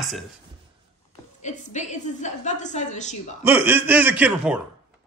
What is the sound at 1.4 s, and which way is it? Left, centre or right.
A woman's voice, left.